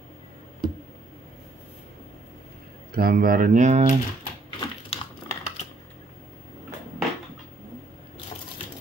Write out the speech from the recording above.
Gambarnya.